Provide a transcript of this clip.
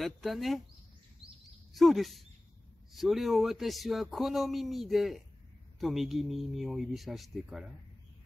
だったね。そうです。それを私はこの耳で、と右耳を指さしてから。